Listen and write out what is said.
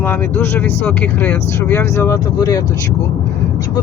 Мамі дуже високий хрест, щоб я взяла табуреточку. Щоб